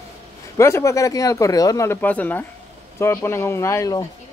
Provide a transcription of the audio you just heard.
Pero se puede quedar aquí en el corredor, no le pasa nada. Solo le ponen un nylon.